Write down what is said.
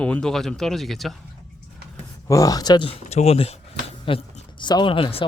온도가 좀 떨어지겠죠? 와, 짜증 저거네. 사우나네, 사우나.